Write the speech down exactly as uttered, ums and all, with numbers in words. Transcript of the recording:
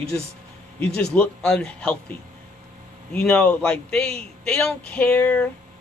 You just, you just look unhealthy. You know, like they, they don't care.